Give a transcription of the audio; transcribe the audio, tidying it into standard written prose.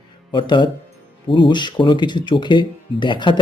অর্থাৎ পুরুষ কোনো কিছু চোখে দেখাতে।